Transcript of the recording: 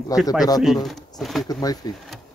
La Cât mai frig. temperatură Să fie cât mai frig.